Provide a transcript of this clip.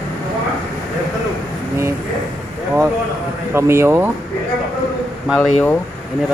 Ini oh Romeo, Maleo, ini.